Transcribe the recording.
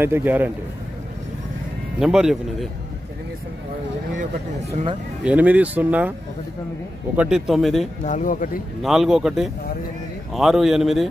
అయితే guarantee. Number చెప్పినది 810 80 19 19 41 41 68 68.